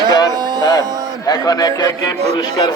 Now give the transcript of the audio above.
এখন একে একে পুরস্কার।